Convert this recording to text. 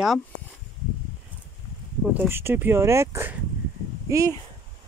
Tutaj szczypiorek i